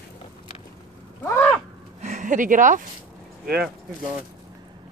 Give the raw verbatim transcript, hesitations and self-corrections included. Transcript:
Ah! Did he get off? Yeah, he's gone.